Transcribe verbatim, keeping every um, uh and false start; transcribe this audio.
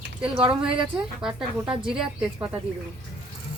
তেল গরম হয়ে গেছে, কয়েকটা গোটা জিরে আর তেজপাতা দিয়ে দেবো।